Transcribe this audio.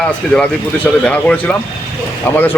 আজকে জেলাধিপতির সাথে দেখা করেছিলাম। আমাদের।